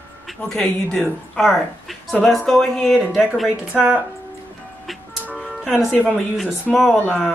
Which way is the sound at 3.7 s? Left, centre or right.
Right.